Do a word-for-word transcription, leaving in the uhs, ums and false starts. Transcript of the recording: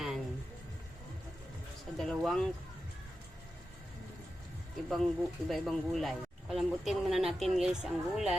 Sa dalawang ibang iba-ibang gulay. Palambutin muna natin guys ang gulay.